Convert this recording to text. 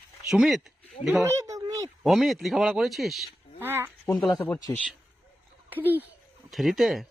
সুমিত, অমিত, লেখাপড়া করেছিস? হ্যাঁ। কোন ক্লাসে পড়ছিস? 3। থ্রিতে?